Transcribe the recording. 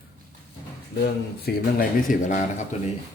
เรื่องฟิล์มเรื่องอะไรไม่เสียเวลานะครับตัวนี้